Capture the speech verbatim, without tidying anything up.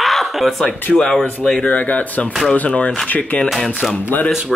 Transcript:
It's like two hours later. I got some frozen orange chicken and some lettuce. We're